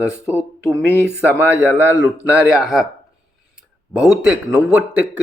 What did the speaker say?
नसतो. तुम्ही समाजाला लुटणारे आहात. बहुतेक 90%.